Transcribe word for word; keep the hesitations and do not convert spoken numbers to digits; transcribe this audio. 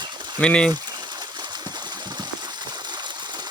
Mini.